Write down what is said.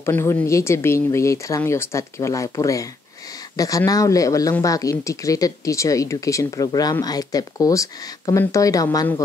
Pynhun yei jabieñ wa yei thrang yow stad kiwa lai puræ. Da khana u leh wa lyngba ka Integrated Teacher Education Programme, ITEP course, ka myntoi daw man ko.